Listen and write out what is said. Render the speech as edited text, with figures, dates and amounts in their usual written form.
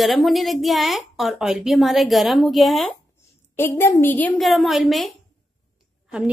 गरम होने रख दिया है और ऑयल भी हमारा गरम हो गया है। एकदम मीडियम गरम ऑयल में हमने।